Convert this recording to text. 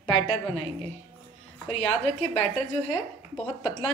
Batter बनाएंगे। पर याद रखें, बैटर जो है बहुत पतला।